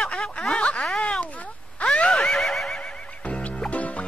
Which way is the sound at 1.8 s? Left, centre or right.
Left.